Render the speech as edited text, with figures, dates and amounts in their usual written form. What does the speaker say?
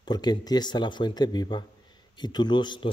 Porque en ti está la fuente viva y tu luz nos